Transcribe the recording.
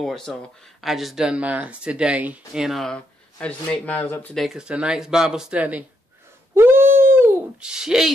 So I just done mine today, and I just made mine up today because tonight's Bible study. Woo! Jeez.